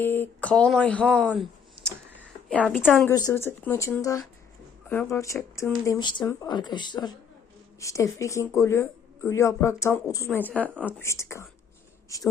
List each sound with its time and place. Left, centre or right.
0.0 s a woman's voice: centre